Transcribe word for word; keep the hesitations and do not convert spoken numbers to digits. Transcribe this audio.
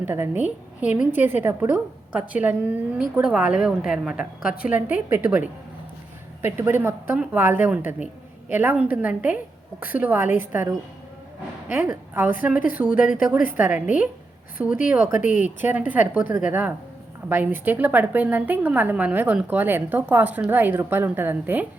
ఉంటుందండి. హేమింగ్ చేసేటప్పుడు ఖర్చులన్నీ కూడా వాళ్ళవే ఉంటాయన్నమాట. ఖర్చులంటే పెట్టుబడి, పెట్టుబడి మొత్తం వాళ్ళదే ఉంటుంది. ఎలా ఉంటుందంటే ఉక్సులు వాళ్ళే ఇస్తారు. అవసరమైతే సూది అడిగితే కూడా ఇస్తారండి. సూది ఒకటి ఇచ్చారంటే సరిపోతుంది కదా. బై మిస్టేక్లో పడిపోయిందంటే ఇంకా మళ్ళీ మనమే కొనుక్కోవాలి. ఎంతో కాస్ట్ ఉండదు, ఐదు రూపాయలు ఉంటుంది అంతే.